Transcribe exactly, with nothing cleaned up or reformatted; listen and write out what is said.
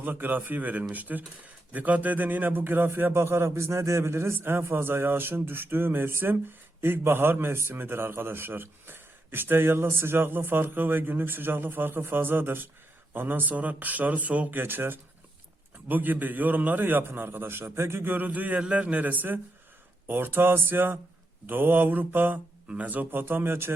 Grafiği verilmiştir. Dikkat edin, yine bu grafiğe bakarak biz ne diyebiliriz? En fazla yağışın düştüğü mevsim ilkbahar mevsimidir arkadaşlar. İşte yıllık sıcaklık farkı ve günlük sıcaklık farkı fazladır. Ondan sonra kışları soğuk geçer. Bu gibi yorumları yapın arkadaşlar. Peki görüldüğü yerler neresi? Orta Asya, Doğu Avrupa, Mezopotamya.